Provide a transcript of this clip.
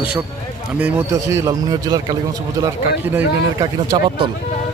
দর্শক, আমি এই মুহূর্তে আছি লালমনিরহাট জেলার কালীগঞ্জ উপজেলার কাকিনা ইউনিয়নের কাকিনা চাপাতল।